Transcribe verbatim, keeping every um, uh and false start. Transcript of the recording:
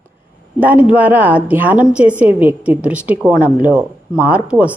దాని ద్వారా ధ్యానం చేసే వ్యక్తి దృష్టికోణంలో మార్పు వస్తుంది.